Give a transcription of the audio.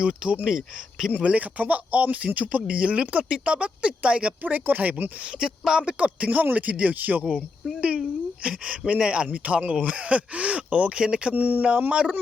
YouTube นี่ พิมพ์ไปเลยครับคำว่าออมสินชุมภักดีอย่าลืมกดติดตามและติดใจครับผู้ใดกดให้ผมจะตามไปกดถึงห้องเลยทีเดียวเชียวครับผมดื้อ ไม่แน่อาจมีท้องครับผม โอเคนะครับนะมารุ้น